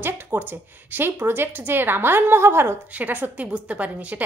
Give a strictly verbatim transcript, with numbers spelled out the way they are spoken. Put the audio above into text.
Project করছে। সেই project যে রামায়ণ মহাভারত সেটা সত্যি বুঝতে পারিনি, সেটা।